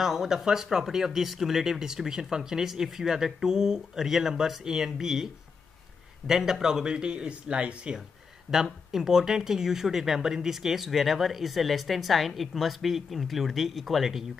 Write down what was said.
Now the first property of this cumulative distribution function is if you have the two real numbers a and b, then the probability is lies here. The important thing you should remember in this case, wherever is a less than sign, it must be include the equality. You